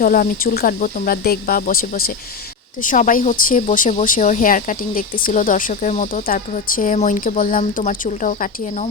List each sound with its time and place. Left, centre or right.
0.0 s speech: left